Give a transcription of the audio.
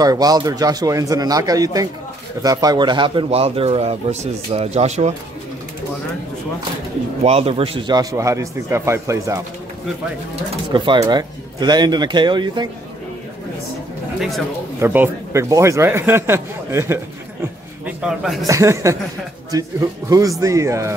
Sorry, Wilder Joshua ends in a knockout, you think? If that fight were to happen, Wilder versus Joshua? Wilder, Joshua. Wilder versus Joshua, how do you think that fight plays out? Good fight. It's a good fight, right? Does that end in a KO, you think? Yes, I think so. They're both big boys, right? Big power punch. Who's the